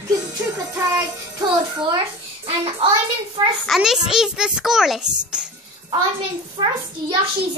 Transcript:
Koopa Troopa third, Toad fourth, and I'm in first. And this is the score list. I'm in first, Yoshi's